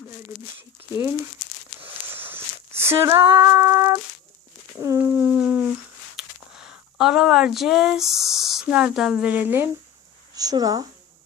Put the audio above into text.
Böyle bir şekil. Sıra ara vereceğiz. Nereden verelim? Şura.